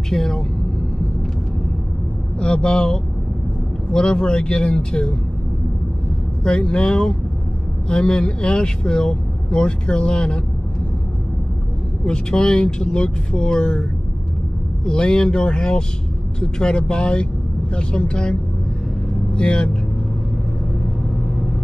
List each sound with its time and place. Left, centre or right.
0.1 s vehicle: centre
2.3 s speech: centre
6.4 s speech: centre
12.0 s speech: centre
14.9 s speech: centre